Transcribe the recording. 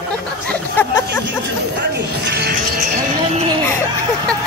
Matinding suntukan.